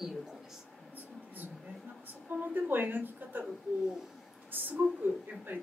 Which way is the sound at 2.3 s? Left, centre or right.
Right.